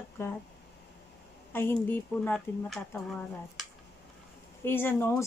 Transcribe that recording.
God, ay hindi po natin matatawaran. He is an